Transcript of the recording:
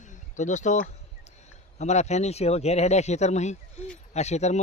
તો દોસ્તો, અમારા ફેનિલ છે હવે ઘેર હેડ્યા ખેતરમાં. આ ખેતરમાં.